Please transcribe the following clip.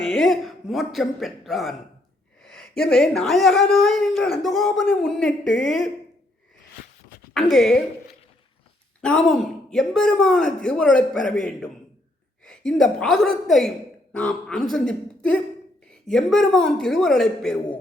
மோட்சம் பெற்றான் என்று நாயகனாய் நின்ற நந்தகோபனை முன்னிட்டு அங்கே நாமும் எம்பெருமான திருவருளை பெற வேண்டும். இந்த பாசுரத்தை நாம் அனுசந்தித்து எம்பெருமான் திருவருளை பெறுவோம்.